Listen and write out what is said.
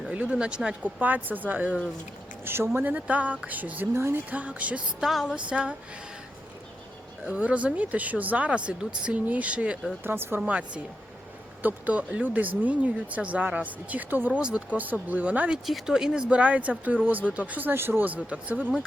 Люди починають копатися, що в мене не так, щось зі мною не так, щось сталося. Ви розумієте, що зараз ідуть сильніші трансформації. Тобто люди змінюються зараз, і ті, хто в розвитку особливо, навіть ті, хто і не збирається в той розвиток. Що значить розвиток? Це ми.